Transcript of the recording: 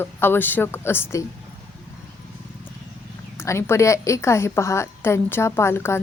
आवश्यक असते. आणि पर्याय 1 आहे पहा, त्यांच्या पालकां.